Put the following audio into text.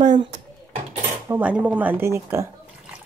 너무 많이 먹으면 안 되니까.